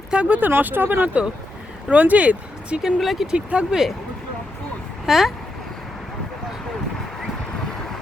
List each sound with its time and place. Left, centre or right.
0.1 s speech: centre
3.0 s speech: centre
3.3 s speech: centre
5.0 s speech: centre